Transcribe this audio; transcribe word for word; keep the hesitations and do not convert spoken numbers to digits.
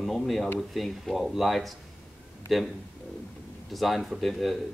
Normally I would think, well, lights dem- designed for dem- uh,